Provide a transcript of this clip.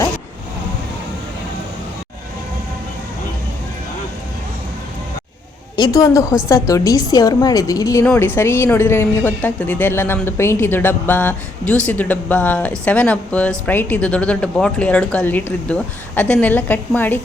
ಇದು ಒಂದು ಹೊಸತು DC ಅವರು ಮಾಡಿದ್ದು. ಇಲ್ಲಿ ನೋಡಿ, ಸರಿ ನೋಡಿದರೆ ನಿಮಗೆ ಗೊತ್ತಾಗ್ತದೆ. ಇದೆಲ್ಲ ನಮ್ಮದು ಪೇಂಟಿದು ಡಬ್ಬ, ಜ್ಯೂಸಿದು ಡಬ್ಬ, 7 ಅಪ್, ಸ್ಪ್ರೈಟ್ ಇದು ದೊಡ್ಡ ದೊಡ್ಡ ಬಾಟ್ಲು 2.25 ಲೀಟ್ರಿದ್ದು, ಅದನ್ನೆಲ್ಲ ಕಟ್ ಮಾಡಿ.